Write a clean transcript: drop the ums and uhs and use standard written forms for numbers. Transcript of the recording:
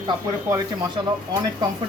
কাপড়ের কোয়ালিটি মাশাআল্লাহ অনেক কমফোর্টেবল।